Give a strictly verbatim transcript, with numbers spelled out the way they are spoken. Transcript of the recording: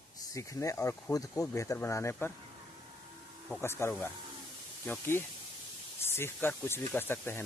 सीखने और खुद को बेहतर बनाने पर फोकस करूँगा, क्योंकि सीख कर कुछ भी कर सकते हैं।